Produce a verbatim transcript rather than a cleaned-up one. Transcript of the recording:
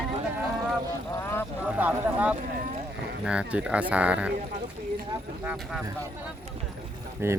นะจิตอาสานะ นี่